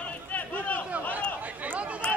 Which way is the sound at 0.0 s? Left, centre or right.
Left.